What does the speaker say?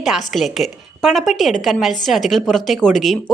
ടാസ്കിലേക്ക് പണപ്പെട്ടി എടുക്കാൻ മത്സരാർത്ഥികൾ പുറത്തേക്ക് ഓടുകയും.